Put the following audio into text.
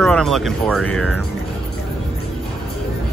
What I'm looking for here.